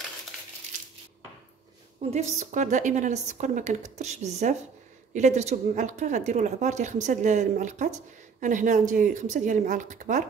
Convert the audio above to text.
ونضيف السكر. دائما أنا السكر ما كنكثرش بزاف، الا درتو بمعلقه غديروا العبار ديال 5 ديال المعلقات. أنا هنا عندي 5 ديال المعالق كبار.